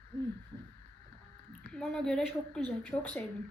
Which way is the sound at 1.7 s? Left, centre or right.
Centre.